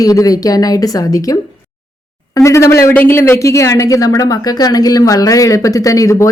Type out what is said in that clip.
ചെയ്ത് വെക്കാനായിട്ട് സാധിക്കും. എന്നിട്ട് നമ്മൾ എവിടെയെങ്കിലും വെക്കുകയാണെങ്കിൽ നമ്മുടെ മക്കൾക്കാണെങ്കിലും വളരെ എളുപ്പത്തിൽ തന്നെ ഇതുപോലെ.